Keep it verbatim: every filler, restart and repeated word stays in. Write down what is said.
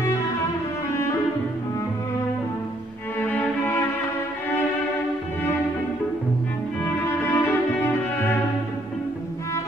(no speech)